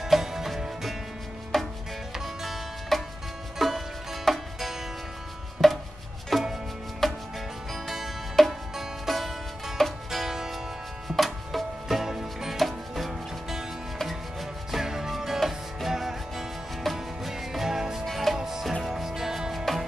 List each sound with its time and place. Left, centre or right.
0.0 s music: centre
1.5 s chopping: centre
2.1 s music: centre
10.1 s music: centre
12.5 s music: centre
14.7 s music: centre
18.0 s music: centre
18.4 s music: centre